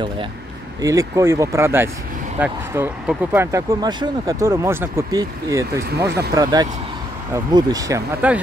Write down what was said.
И легко его продать. Так что покупаем такую машину, которую можно купить, то есть можно продать в будущем. А также